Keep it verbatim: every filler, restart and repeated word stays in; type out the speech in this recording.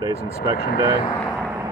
Today's inspection day.